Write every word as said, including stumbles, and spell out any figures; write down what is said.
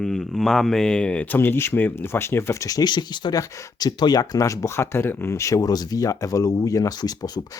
mamy, co mieliśmy właśnie we wcześniejszych historiach, czy to, jak nasz bohater się rozwija, ewoluuje na swój sposób.